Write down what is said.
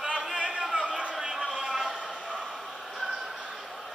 Сравнение на лучшего юниора.